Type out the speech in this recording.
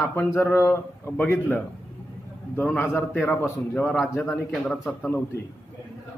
आपण जर बघितलं 2013पासून जेव्हा राज्यात आणि केंद्रात सत्ता नव्हती.